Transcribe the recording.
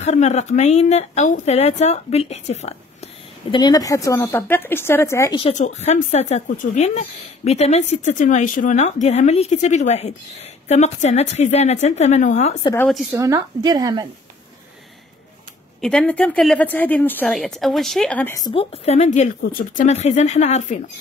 من رقمين أو ثلاثة بالاحتفاظ. إذا لنبحث ونطبق. اشترت عائشة 5 كتب بثمن 26 درهما للكتاب الواحد، كما اقتنت خزانة ثمنها 97 درهما. إذا كم كلفت هذه المشتريات؟ أول شيء غنحسبوا الثمن ديال الكتب، ثمن الخزانة حنا عارفينه.